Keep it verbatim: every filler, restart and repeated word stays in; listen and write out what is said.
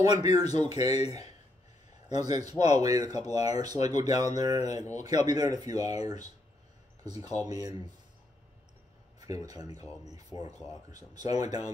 One beer's okay. And I was like, well, I'll wait a couple hours. So I go down there and I go, okay, I'll be there in a few hours. 'Cause he called me in, I forget what time he called me, four o'clock or something. So I went down.